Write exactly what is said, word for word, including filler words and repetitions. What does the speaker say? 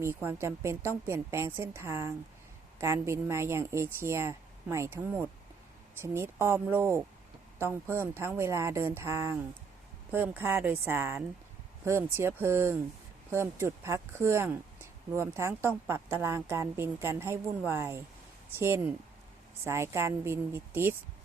มีความจำเป็นต้องเปลี่ยนแปลงเส้นทางการบินมายังเอเชียใหม่ทั้งหมด ชนิดอ้อมโลก ต้องเพิ่มทั้งเวลาเดินทาง เพิ่มค่าโดยสาร เพิ่มเชื้อเพลิง เพิ่มจุดพักเครื่อง รวมทั้งต้องปรับตารางการบินกันให้วุ่นวาย เช่น สายการบินบริติช